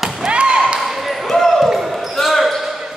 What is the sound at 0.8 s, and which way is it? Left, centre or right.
Basketball bounce, centre.